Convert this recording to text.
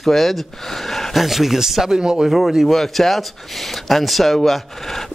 Squared. And so we can sub in what we've already worked out. And so